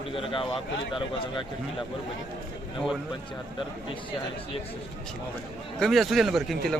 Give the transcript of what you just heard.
गाव अकोली, तालुका गंगाखेड, जिल्हा Parbhani. 9075308661 mobile number. कमी जास्त होईल ना बरं किमतीला?